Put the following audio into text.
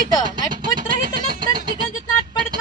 इथं नाही पत्र इथं नसतं, ती गंजीत आटपाडीत.